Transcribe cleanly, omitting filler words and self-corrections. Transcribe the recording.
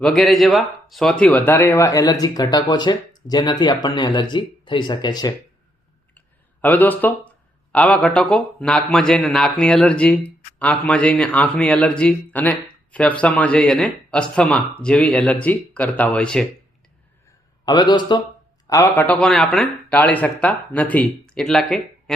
વગેરે જેવા 100થી વધારે એવા એલર્જીક ઘટકો છે, જેનાથી આપણને એલર્જી થઈ શકે છે. હવે દોસ્તો, આવા ઘટકો નાકમાં જઈને નાકની એલર્જી, આંખમાં જઈને આંખની એલર્જી અને ફેફસામાં જઈ અને અસ્થમા જેવી એલર્જી કરતા હોય છે. હવે દોસ્તો, આવા ઘટકોને આપણે ટાળી શકતા નથી, એટલા કે.